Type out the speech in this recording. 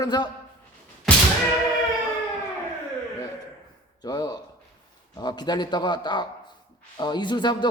네, 좋아요. 기다렸다가 딱 이술사부터.